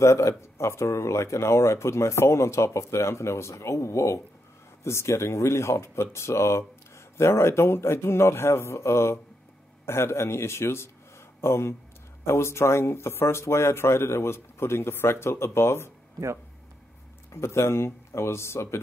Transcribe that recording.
That after like an hour, I put my phone on top of the amp and I was like, oh, whoa, this is getting really hot. But there I do not have had any issues. I was trying, the first way I tried it, I was putting the Fractal above. Yep. But then I was a bit